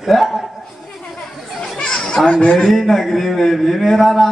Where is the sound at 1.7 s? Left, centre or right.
Centre.